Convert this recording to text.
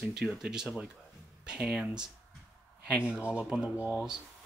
Too, that they just have like pans hanging all up on the walls.